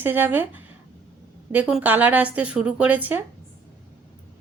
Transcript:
যাবে। দেখুন কালার আসতে শুরু করেছে।